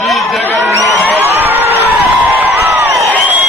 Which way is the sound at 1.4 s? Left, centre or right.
Right.